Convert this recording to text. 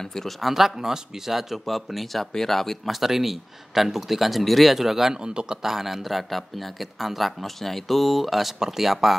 Virus antraknos, bisa coba benih cabai rawit master ini dan buktikan sendiri ya juragan untuk ketahanan terhadap penyakit antraknosnya itu seperti apa.